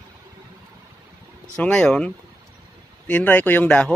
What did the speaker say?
So ngayon, tinry ko yung dahon.